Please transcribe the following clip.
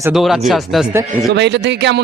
দৌড়াচ্ছে আস্তে আস্তে। তো ভাই এটা থেকে কেমন?